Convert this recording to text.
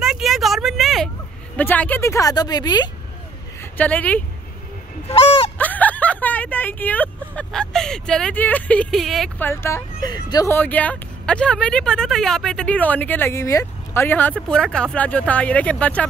किया गवर्नमेंट ने, बचा के दिखा दो बेबी। चले जी, thank you. चले जी, ये एक पल था जो हो गया। अच्छा, हमें नहीं पता था यहाँ पे इतनी रौनकें लगी हुई है और यहाँ से पूरा काफिला जो था, ये देखिए बच्चा।